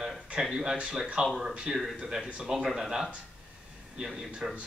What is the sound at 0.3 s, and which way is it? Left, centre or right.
Speech, centre.